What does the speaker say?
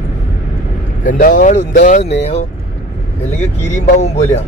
രണ്ടാളും എന്താ സ്നേഹം, അല്ലെങ്കിൽ കീരിയും പാമ്പും പോലെയാ.